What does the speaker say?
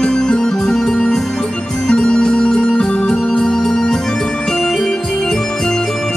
(no speech)